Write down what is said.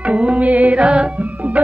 तू मेरा।